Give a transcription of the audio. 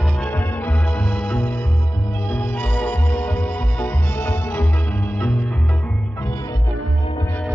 (no speech)